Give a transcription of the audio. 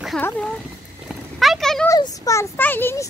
Cabra. Hai că nu-l spar, stai liniștit.